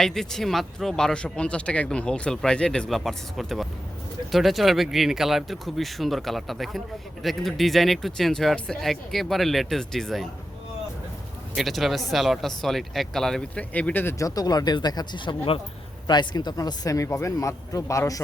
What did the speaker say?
Price দিচ্ছি মাত্র 1250 টাকা, একদম হোলসেল প্রাইসে ড্রেসগুলো পারচেস করতে পারবেন। তো এটা চলে আসবে গ্রিন কালার ভিতরে, খুবই সুন্দর কালারটা দেখেন। এটা কিন্তু ডিজাইন একটু চেঞ্জ হয়ে আসছে, একেবারে লেটেস্ট ডিজাইন। এটা চলে আসবে সালোয়ারটা সলিড এক কালারের ভিতরে। এই ভিডিওতে যতগুলো ড্রেস দেখাচ্ছি সবগুলোর প্রাইস কিন্তু আপনারা সেমই পাবেন, মাত্র 1200।